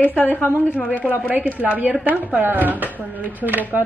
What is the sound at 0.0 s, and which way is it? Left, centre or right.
Speech, left.